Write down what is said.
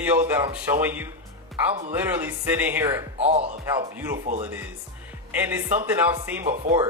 Video that I'm showing you, I'm literally sitting here in awe of how beautiful it is. And it's something I've seen before.